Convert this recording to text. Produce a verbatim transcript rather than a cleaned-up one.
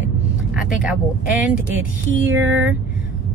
I think I will end it here.